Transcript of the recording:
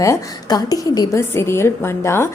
கார்த்திகை தீப சீரியல் வந்தால்.